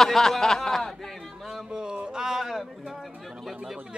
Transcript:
Ah, babe, mambo. Ah, kuja kuja kuja kuja.